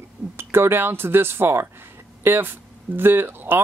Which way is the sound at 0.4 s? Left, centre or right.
Right.